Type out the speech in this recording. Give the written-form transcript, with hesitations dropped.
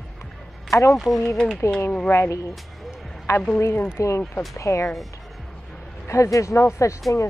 I don't believe in being ready. I believe in being prepared. Because there's no such thing as